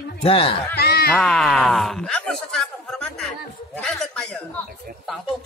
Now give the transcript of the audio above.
Nah. Nah. Lamun secara penghormatan, tinggalkeun mah. Tangtung.